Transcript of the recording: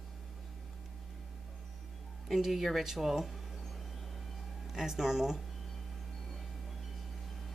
And do your ritual as normal.